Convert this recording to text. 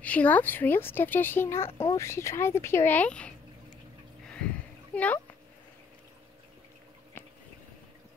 She loves real stuff. Does she not? Will she try the puree? No?